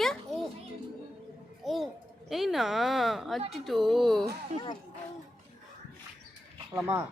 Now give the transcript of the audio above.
ஏய்னா அத்திட்டோ. போலாமா?